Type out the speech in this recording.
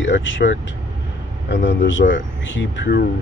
Extract, and then there's a Hepure